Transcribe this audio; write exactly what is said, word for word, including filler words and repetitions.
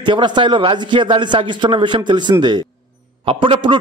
తీవ్రస్థాయిలో రాజకీయ దాడి సాగిస్తున్న విషయం తెలిసిందే. అప్పుడప్పుడు.